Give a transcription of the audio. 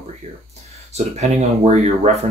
Over here. So depending on where your reference